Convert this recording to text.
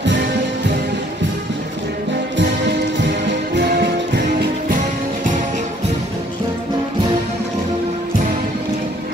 (no speech)